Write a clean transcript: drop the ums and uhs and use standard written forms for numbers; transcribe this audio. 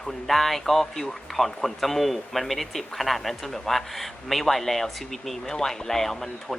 ทนได้ก็ feel ถอนขนจมูก มันไม่ได้เจ็บขนาดนั้นจนแบบว่าไม่ไหวแล้วชีวิตนี้ไม่ไหวแล้วมันทน